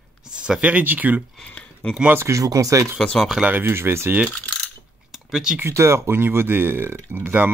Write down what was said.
Ça fait ridicule. Donc moi, ce que je vous conseille, de toute façon, après la review, je vais essayer. Petit cutter au niveau de la